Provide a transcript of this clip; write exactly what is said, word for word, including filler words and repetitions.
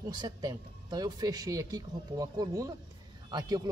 Com setenta. Então eu fechei aqui, que eu vou pôr uma coluna. Aqui eu coloquei.